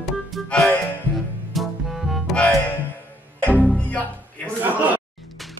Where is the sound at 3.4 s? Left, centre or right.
Left.